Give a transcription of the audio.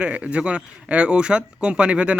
যে কোনো ঔষধ কোম্পানি ভেদে।